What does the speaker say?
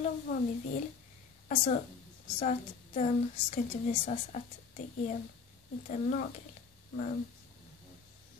Vad ni vill. Alltså så att den ska inte visas att det är inte en nagel. Men.